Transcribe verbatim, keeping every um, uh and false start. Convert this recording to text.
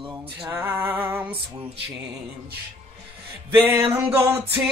Times will change. Then I'm gonna take.